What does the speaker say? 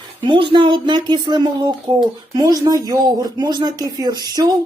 Можна одне кисле молоко, можна йогурт, можна кефір, що.